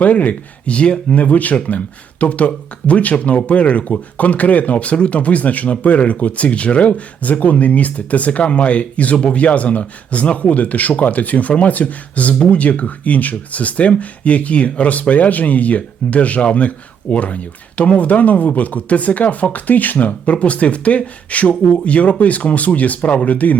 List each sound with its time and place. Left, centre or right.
0.0 s speech: left